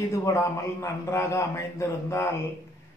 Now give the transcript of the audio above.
இதுபடாமல் நன்றாக அமைந்திருந்தால்.